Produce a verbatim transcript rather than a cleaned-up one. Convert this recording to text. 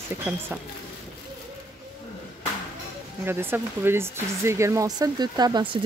C'est comme ça. Regardez ça, vous pouvez les utiliser également en set de table. Hein, c'est